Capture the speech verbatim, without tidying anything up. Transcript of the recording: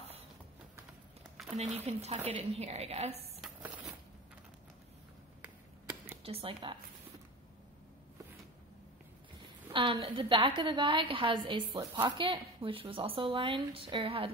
And then you can tuck it in here, I guess. Just like that. Um, the back of the bag has a slip pocket, which was also lined, or had